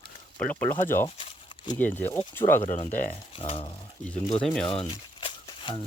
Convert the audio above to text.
볼록볼록하죠. 이게 이제 옥주라 그러는데 이 정도 되면 한